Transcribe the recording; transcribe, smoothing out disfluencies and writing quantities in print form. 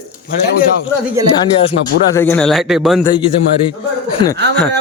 દાંડિયા રસમાં પૂરા થઈ ગયા ને લાઇટ બંધ થઈ ગઈ છે મારી.